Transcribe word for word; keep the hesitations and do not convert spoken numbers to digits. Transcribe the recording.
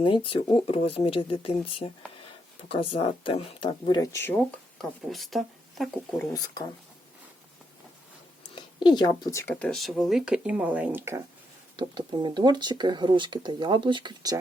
У розмірі дитинці показати. Так, бурячок, капуста та кукурузка. І яблучка теж велике і маленьке. Тобто помідорчики, грушки та яблучки.